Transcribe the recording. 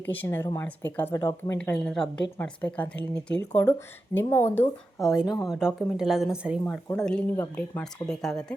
ಏನಾದರೂ ಮಾಡಿಸ್ಬೇಕಾ ಅಥವಾ ಡಾಕ್ಯುಮೆಂಟ್ಗಳನ್ನೇನಾದರೂ ಅಪ್ಡೇಟ್ ಮಾಡಿಸ್ಬೇಕಾ ಅಂತ ಹೇಳಿ ನೀವು ತಿಳ್ಕೊಂಡು ನಿಮ್ಮ ಒಂದು ಏನೋ ಡಾಕ್ಯುಮೆಂಟ್ ಎಲ್ಲದನ್ನು ಸರಿ ಮಾಡಿಕೊಂಡು ಅದರಲ್ಲಿ ನೀವು ಅಪ್ಡೇಟ್ ಮಾಡಿಸ್ಕೋಬೇಕಾಗತ್ತೆ.